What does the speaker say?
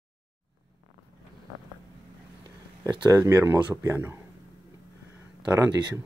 Este es mi hermoso piano. Está grandísimo.